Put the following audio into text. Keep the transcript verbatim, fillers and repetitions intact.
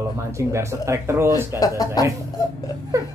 Kalau mancing biar strike terus, kata saya.